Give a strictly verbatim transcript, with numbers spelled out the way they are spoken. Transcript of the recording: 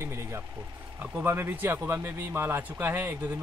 मिलेगी आपको। अकोबा में भी चाहिए, अकोबा में भी माल आ चुका है, एक दो दिन।